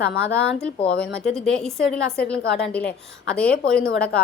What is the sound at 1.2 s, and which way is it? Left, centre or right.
A woman's voice, centre.